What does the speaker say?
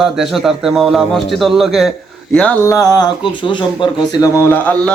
দেশো থাকতে মাওলা মসজিদর লগে, ইয়া আল্লাহ, খুব সুসম্পর্ক ছিল মাওলা। আল্লাহ।